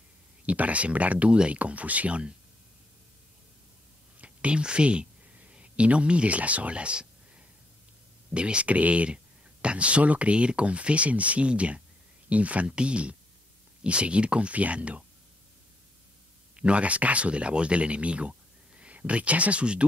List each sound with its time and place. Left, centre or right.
0.5 s speech: right
4.2 s speech: right
8.3 s speech: right
16.5 s speech: right